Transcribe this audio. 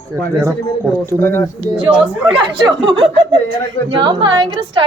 ജോസ് പ്രകാശോ? ഞാൻ ഭയങ്കര.